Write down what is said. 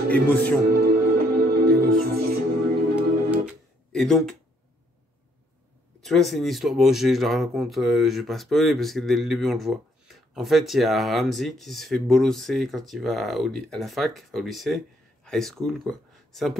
Émotion. Émotion. Et donc, tu vois, c'est une histoire. Bon, je la raconte, je vais pas spoiler parce que dès le début, on le voit. En fait, il y a Ramsey qui se fait bolosser quand il va à la fac, enfin, au lycée, high school, quoi. C'est un peu.